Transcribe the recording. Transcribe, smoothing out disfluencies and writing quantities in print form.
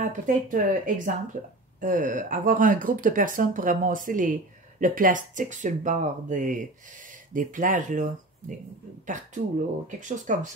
Peut-être, exemple, avoir un groupe de personnes pour ramasser le plastique sur le bord des plages, là, partout, là, quelque chose comme ça.